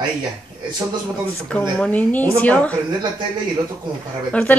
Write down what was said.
Ahí ya. Son dos botones para prender. Como un inicio. Uno para prender la tele y el otro como para ver. Ahorita.